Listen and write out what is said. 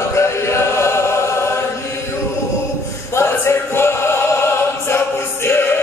Покаянию, по церквам запустения.